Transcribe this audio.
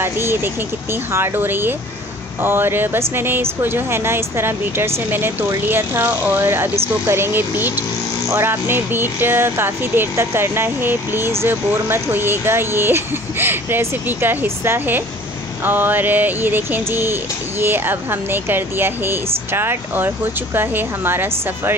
दी। ये देखें कितनी हार्ड हो रही है। और बस मैंने इसको जो है ना इस तरह बीटर से मैंने तोड़ लिया था और अब इसको करेंगे बीट। और आपने बीट काफ़ी देर तक करना है, प्लीज़ बोर मत होइएगा, ये रेसिपी का हिस्सा है। और ये देखें जी, ये अब हमने कर दिया है स्टार्ट और हो चुका है हमारा सफ़र।